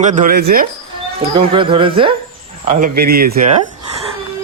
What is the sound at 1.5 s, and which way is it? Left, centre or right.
Speech, centre.